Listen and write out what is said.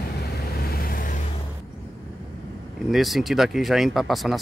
E nesse sentido aqui, já indo para passar na